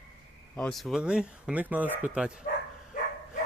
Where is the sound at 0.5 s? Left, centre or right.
Centre.